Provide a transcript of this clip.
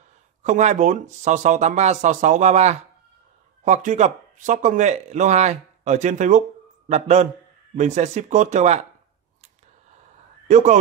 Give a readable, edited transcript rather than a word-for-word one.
024 6683 6633 hoặc truy cập shop công nghệ Lô 2 ở trên Facebook đặt đơn, mình sẽ ship code cho bạn. Yêu cầu.